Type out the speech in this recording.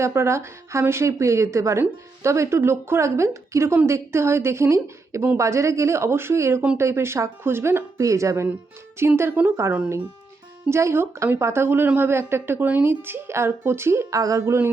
আপনারা হামেশাই পেয়ে যেতে পারেন। তবে একটু লক্ষ্য রাখবেন কীরকম দেখতে হয় দেখে নিন, এবং বাজারে গেলে অবশ্যই এরকম টাইপের শাক খুঁজবেন, পেয়ে যাবেন, চিন্তার কোনো কারণ নেই। যাই হোক, আমি পাতাগুলো এরমভাবে একটা একটা করে নিয়ে নিচ্ছি আর কচি আগাগুলো নিয়ে।